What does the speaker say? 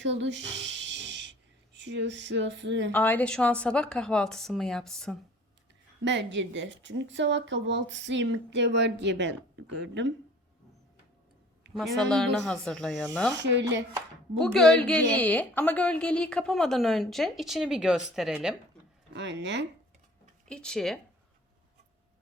Çalışıyor şurası. Aile şu an sabah kahvaltısı mı yapsın? Bence de. Çünkü sabah kahvaltısı yemekleri var diye ben gördüm. Masalarını dur. hazırlayalım. Şöyle Bu gölgeliği ama gölgeliği kapamadan önce içini bir gösterelim. Aynen. İçi.